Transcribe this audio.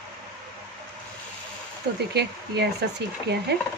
तो देखिए ये ऐसा सीख गया है।